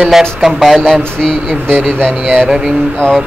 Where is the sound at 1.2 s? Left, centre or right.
Centre.